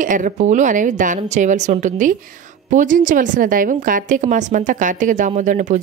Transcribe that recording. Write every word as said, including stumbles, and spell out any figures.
ఎర్ర పువ్వులు అనేవి దానం చేయవలసి ఉంటుంది. పూజించవలసిన దైవం కార్తీక మాసమంతా కార్తీక దామోదరుని పూజ.